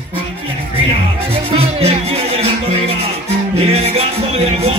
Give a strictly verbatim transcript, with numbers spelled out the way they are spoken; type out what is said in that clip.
Cambia gira, cambia gira y el gato arriba. Y el gato de agua.